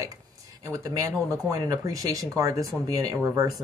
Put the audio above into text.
And with the man holding the coin and appreciation card, this one being in reverse.